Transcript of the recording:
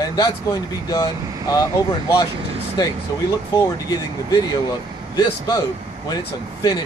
And that's going to be done over in Washington State. So we look forward to getting the video of this boat when it's a finished.